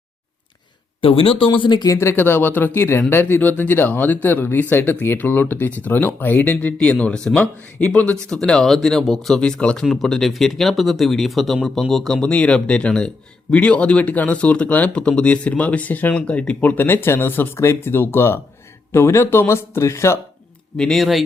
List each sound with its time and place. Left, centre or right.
1.7 s speech: left
2.0 s speech: left
6.7 s speech: centre
8.3 s speech: centre
9.4 s speech: centre
9.8 s speech: centre; by 20.1 s left
20.7 s speech: centre